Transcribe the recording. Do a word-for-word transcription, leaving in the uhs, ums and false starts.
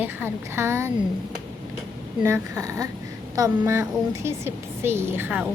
ค่ะทุกท่าน นะคะ ต่อมาองค์ที่สิบสี่ค่ะ